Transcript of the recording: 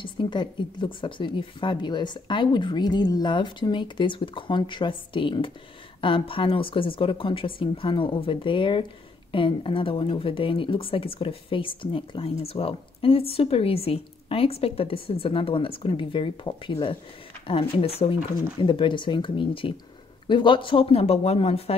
Just think that it looks absolutely fabulous. I would really love to make this with contrasting panels, because it's got a contrasting panel over there and another one over there, and it looks like it's got a faced neckline as well. And it's super easy. I expect that this is another one that's going to be very popular in the Burda sewing community. We've got top number 115.